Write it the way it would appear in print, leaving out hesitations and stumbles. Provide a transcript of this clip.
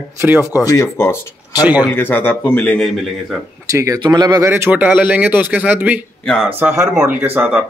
Free of cost. Free of cost her model के साथ आपको मिलेंगे ही मिलेंगे सर। ठीक है, तो मतलब अगर ये छोटा वाला लेंगे तो उसके साथ भी? हाँ सर, हर मॉडल के साथ।